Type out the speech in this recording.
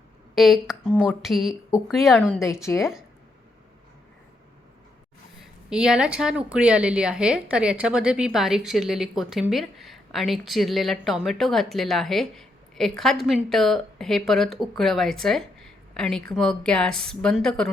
एक मोठी उकळी आणून द्यायची आहे. याला छान उकळी आलेली आहे. तर याच्यामध्ये मी बारीक चिरलेली कोथिंबीर आणि चिरलेला टोमॅटो घातलेला आहे. एखाद मिनटं हे परत उकळवायचं आहे आणि मग गॅस बंद करून.